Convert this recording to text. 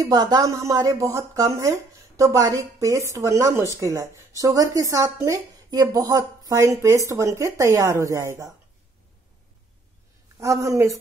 बादाम हमारे बहुत कम है तो बारीक पेस्ट बनना मुश्किल है। शुगर के साथ में ये बहुत फाइन पेस्ट बनके तैयार हो जाएगा। अब हम इस